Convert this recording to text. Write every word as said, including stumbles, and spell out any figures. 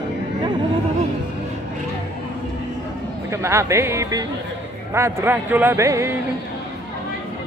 Look at my baby, my Dracula baby.